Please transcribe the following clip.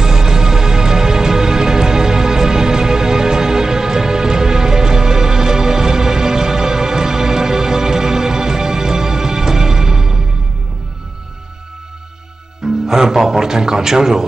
Հա, պապ, արդեն կանչեմ ժողովուրդ։